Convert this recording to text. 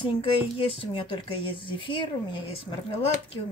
Есть у меня только есть зефир, у меня есть мармеладки, у